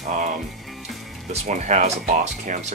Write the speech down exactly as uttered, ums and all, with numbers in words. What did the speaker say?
Um, this one has a Boscam.